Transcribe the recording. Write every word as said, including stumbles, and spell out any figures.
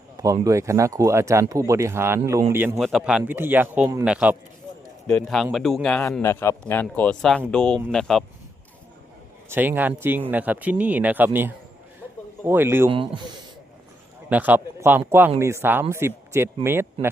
พร้อมด้วยคณะครูอาจารย์ผู้บริหารโรงเรียนหัวตะพานวิทยาคมนะครับ เดินทางมาดูงานนะครับ งานก่อสร้างโดมนะครับ ใช้งานจริงนะครับที่นี่นะครับนี่ โอ้ยลืม นะครับ ความกว้างนี่ สามสิบเจ็ด เมตรนะ